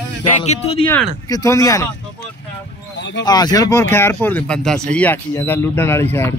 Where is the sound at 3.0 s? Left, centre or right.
Left.